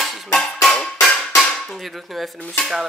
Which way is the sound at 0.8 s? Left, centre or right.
Centre.